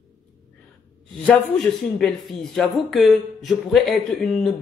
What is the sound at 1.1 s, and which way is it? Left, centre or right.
A man's voice, centre.